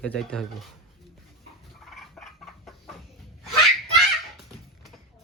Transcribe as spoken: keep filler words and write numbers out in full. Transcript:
যাইতে হবে।